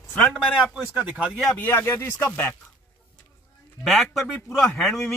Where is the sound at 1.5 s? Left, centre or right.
Left.